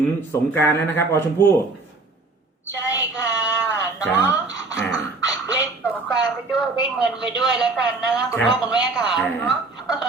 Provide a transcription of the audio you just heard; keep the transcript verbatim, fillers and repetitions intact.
สงกรานต์แล้วนะครับอชมพู่ ใช่ค่ะ ครับ เนาะ อ่า เล่นสงกรานต์ไปด้วยได้เงินไปด้วยแล้วกันนะคะคุณพ่อคุณแม่ค่ะ อ่า เนาะ